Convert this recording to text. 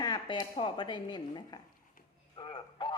58พ่อบ่ได้เน้นไหมคะ เออบ่